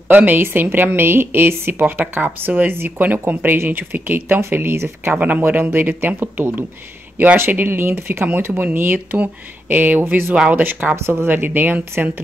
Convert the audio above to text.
Amei, sempre amei esse porta-cápsulas e quando eu comprei, gente, eu fiquei tão feliz, eu ficava namorando ele o tempo todo. Eu acho ele lindo, fica muito bonito, o visual das cápsulas ali dentro,